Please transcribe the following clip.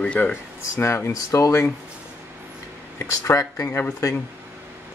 Here we go. It's now installing, extracting everything.